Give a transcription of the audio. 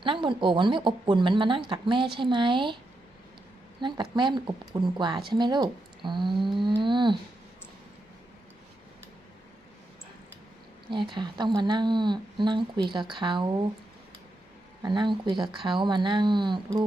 นั่งบนโอ่งมันไม่อบอุ่นเหมือนมานั่งตักแม่ใช่ไหม นั่งตักแม่มันอบอุ่นกว่าใช่ไหมลูก เนี่ยค่ะ ต้องมานั่งคุยกับเขา มานั่งคุยกับเขา มานั่งลูบ